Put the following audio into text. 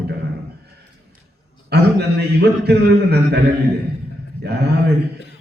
ನಾನು. ಅದು ನನ್ನ ಇವತ್ತಿನವರೆಗೂ ನನ್ನ ತಲೆಯಲ್ಲಿದೆ. ಯಾರು.